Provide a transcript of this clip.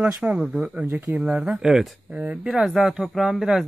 Olurdu önceki yıllarda. Evet. Biraz daha toprağın biraz